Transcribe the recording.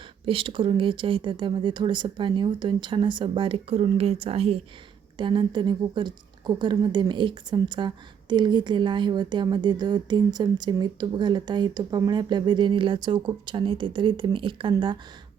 Paste करून घ्यायची आहे. तर त्यामध्ये थोडंसं पाणी ओतून छान असं बारीक करून घ्यायचं आहे. त्यानंतर कुकरमध्ये मी 1 चमचा तेल घेतलेला आहे व त्यामध्ये 3 चमचे मी तूप घालत आहे. तुपामुळे आपल्या बिर्याणीला चव खूप छान येते. तर इथे मी एक कांदा.